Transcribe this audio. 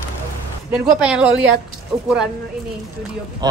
Dan gue pengen lo lihat ukuran ini studio kita.